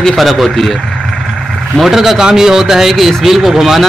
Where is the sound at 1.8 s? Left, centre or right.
Centre.